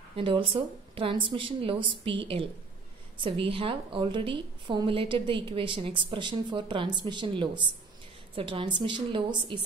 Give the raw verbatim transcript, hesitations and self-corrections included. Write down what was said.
And also transmission loss P L. So we have already formulated the equation expression for transmission loss. So transmission loss is